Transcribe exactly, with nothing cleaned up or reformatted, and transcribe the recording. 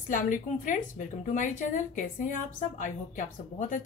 अस्सलाम वालेकुम friends, welcome to my channel. कैसे हैं आप सब? I hope कि आप सब बहुत अच्छे।